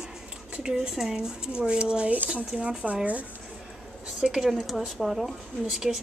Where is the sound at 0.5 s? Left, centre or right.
Right.